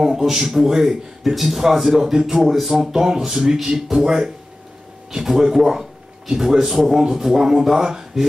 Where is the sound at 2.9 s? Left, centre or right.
Centre.